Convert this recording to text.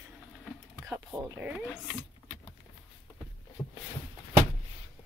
Cup holders.